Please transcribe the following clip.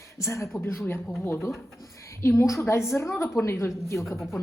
Зараз побіжу я по воду і мушу дати зерно до понеділка, бо.